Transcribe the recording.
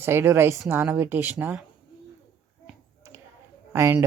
Side rice నానబెట్టేసిన. And.